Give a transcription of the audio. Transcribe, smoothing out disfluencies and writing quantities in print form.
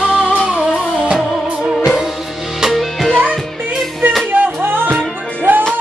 Let me fill your heart with joy.